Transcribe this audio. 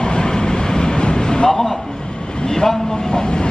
まもなく2番乗り場。